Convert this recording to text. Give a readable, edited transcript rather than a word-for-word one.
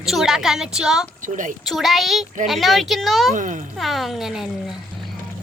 ചൂടാക്കാൻ വെച്ചോ? ചൂടായി. ചൂടായി. എണ്ണ ഒഴിക്കുന്നു. അങ്ങനെ തന്നെ.